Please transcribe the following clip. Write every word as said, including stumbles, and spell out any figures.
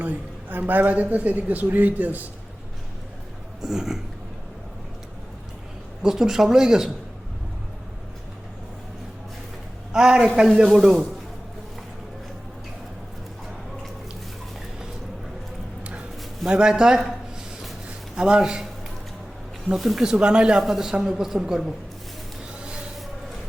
আমি ভাই ভাই দেখতেছি এদিক দিয়ে চুরি হইতে আছে। গোস্ত সব লই গেছো। আরে কাল্লে বড় বাই বাই। তাই আবার নতুন কিছু বানাইলে আপনাদের সামনে উপস্থাপন করব।